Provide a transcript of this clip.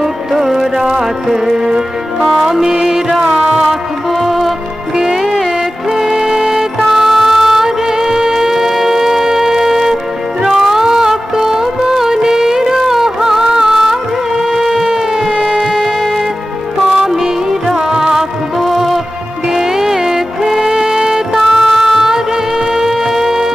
রাতে আমি রাখবো গেথে তারে, রক্ত মনির হারে আমি রাখবো গেথে তারে।